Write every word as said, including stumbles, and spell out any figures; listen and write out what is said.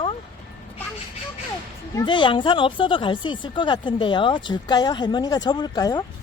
이제 양산 없어도 갈 수 있을 것 같은데요. 줄까요? 할머니가 접을까요?